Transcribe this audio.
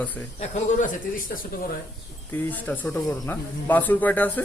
আছে? এখন গরু আছে 30টা ছোট বড়। 30টা ছোট বড় না? বাছুর কয়টা আছে?